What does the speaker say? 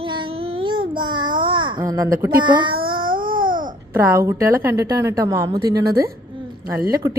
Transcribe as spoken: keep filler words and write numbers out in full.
ആ, നന്ദക്കുട്ടി ഇപ്പോൾ പ്രാവ് കുട്ടികളെ കണ്ടിട്ടാണ് കേട്ടോ മാമു തിന്നണത്. നല്ല കുട്ടി.